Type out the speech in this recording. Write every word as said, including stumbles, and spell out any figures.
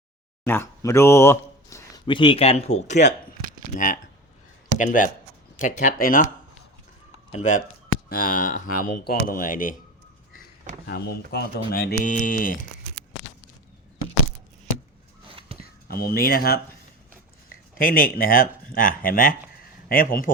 นะมาดู วิธีการผูกเชือกนะฮะ กันแบบชัดๆเลยเนาะ กันแบบอ่าหามุมกล้องตรงไหนดี หามุมกล้องตรงไหนดี เอามุมนี้นะครับ เทคนิคนะครับอ่ะเห็นไหมอันนี้ผมผูก